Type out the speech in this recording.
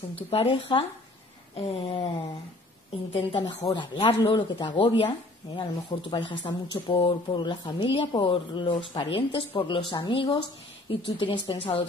Con tu pareja, intenta mejor hablarlo, lo que te agobia, ¿eh? A lo mejor tu pareja está mucho por la familia, por los parientes, por los amigos, y tú tenías pensado.